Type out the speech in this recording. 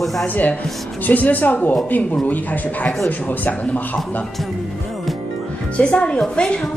会发现，学习的效果并不如一开始排课的时候想的那么好呢。学校里有非常。